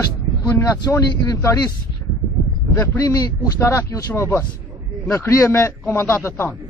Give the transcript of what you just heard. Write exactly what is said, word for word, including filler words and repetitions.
Është kulminacioni i veprimtarisë, veprimi ushtarak i U Ç M B-s në krye me komandantët tanë.